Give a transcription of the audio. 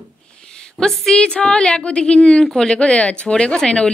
खुसी छ, ल्याएकोदेखि खोलेको छोडेको छैन।